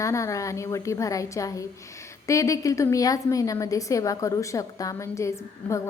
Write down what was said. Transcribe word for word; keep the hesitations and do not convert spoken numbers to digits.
नारळाने वटी भरायची आहे. ते देखील तुम्ही याच महिन्यामध्ये सेवा करू शकता. म्हणजेच भगवान.